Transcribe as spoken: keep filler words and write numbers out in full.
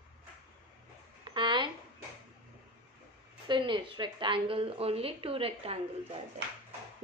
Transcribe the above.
And finish rectangle, only two rectangles are there.